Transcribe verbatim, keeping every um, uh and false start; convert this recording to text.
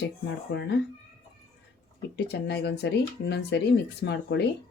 Check ಮಾಡ್ಕೊಳ್ಳೋಣ. ಹಿಟ್ಟು ಚೆನ್ನಾಗಿ ಒಂದ್ಸರಿ ಇನ್ನೊಂದು ಸರಿ ಮಿಕ್ಸ್ ಮಾಡ್ಕೊಳ್ಳಿ.